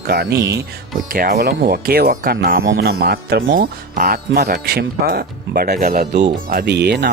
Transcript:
కానీ కేవలం ఒకే ఒక్క నామమున మాత్రము ఆత్మ రక్షింపబడగలదు. అది ఏ